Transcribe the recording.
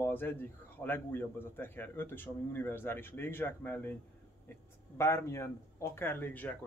Az egyik, a legújabb az a Techer 5-ös, ami univerzális légzsák mellény. Itt bármilyen, akár légzsákos,